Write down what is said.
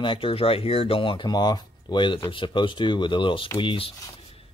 Connectors right here don't want to come off the way that they're supposed to with a little squeeze.